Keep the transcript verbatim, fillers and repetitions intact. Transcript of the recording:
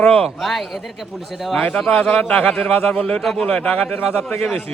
ভাই, এদেরকে পুলিশে দেওয়া। না, এটা তো আসলে ডাকাতের বাজার বললে এটা ভুল হয়, ডাকাতের বাজার থেকে বেশি।